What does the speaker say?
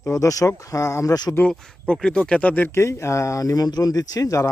তো দর্শক, আমরা শুধু প্রকৃত ক্রেতাদেরকেই নিমন্ত্রণ দিচ্ছি, যারা।